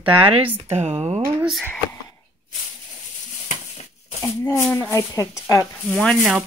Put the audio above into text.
That is those. And then I picked up one nail